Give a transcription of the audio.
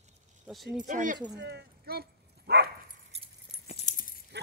Dat ze niet daar naartoe gaan. Kom.